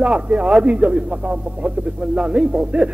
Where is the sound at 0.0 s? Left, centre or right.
Right.